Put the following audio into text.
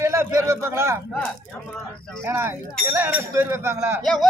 எல்லாம் பேர் வைப்பாங்களா? ஏன்னா எல்லாம் யாராச்சும் பேர் வைப்பாங்களா? ஏன்?